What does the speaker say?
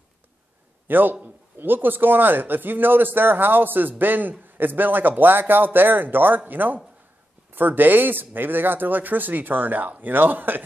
You know, look what's going on. If you've noticed their house has been, it's been like a blackout there and dark, for days, maybe they got their electricity turned out.